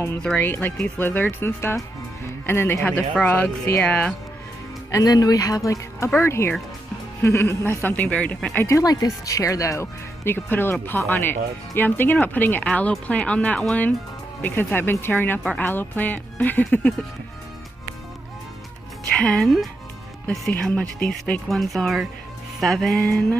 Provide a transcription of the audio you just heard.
Homes, right? Like these lizards and stuff. And then they have the frogs, yeah. And then we have like a bird here. That's something very different. I do like this chair though. You could put a little pot on it. Yeah, I'm thinking about putting an aloe plant on that one because I've been tearing up our aloe plant. 10. Let's see how much these fake ones are. 7.